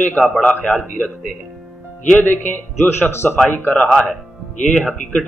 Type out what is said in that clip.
का बड़ा ख्याल भी रखते हैं। ये देखें, जो शख्स सफाई कर रहा है ये हकीकत।